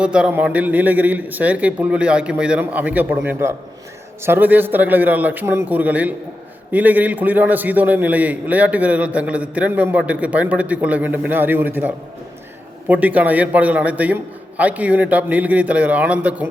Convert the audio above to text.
26ஆம் ஆண்டில் நீலகிரியில் செயற்கை புல்வெளி ஹாக்கி மைதானம் அமைக்கப்படும் என்றார். சர்வதேச தடகள வீரர் லட்சுமணன் கூறுகையில், நீலகிரியில் குளிரான சீதோஷண நிலையை விளையாட்டு வீரர்கள் தங்களது திறன் மேம்பாட்டிற்கு பயன்படுத்திக் கொள்ள வேண்டும் என அறிவுறுத்தினார். போட்டிக்கான ஏற்பாடுகள் அனைத்தையும் hockey unit of Nilgiri தலைவர் ஆனந்த.